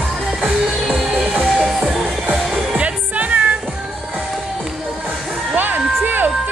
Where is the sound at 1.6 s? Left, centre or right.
Centre.